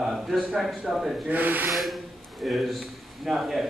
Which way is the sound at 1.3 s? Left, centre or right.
Right.